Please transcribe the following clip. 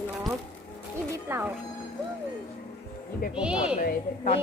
เนาะ นี่ลิปเรา นี่ไปโปรโมทเลยตอน